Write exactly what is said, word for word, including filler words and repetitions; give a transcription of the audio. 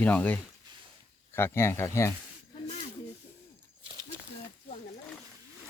พี่น้องเอ้ย ขากแห้งขากแห้ง มันมาคือ มันเกิดช่วงนั้นมัน